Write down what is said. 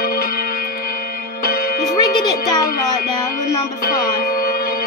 He's ringing it down right now, the number 5.